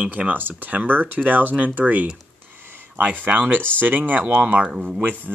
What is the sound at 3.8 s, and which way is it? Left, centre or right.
Speech, right.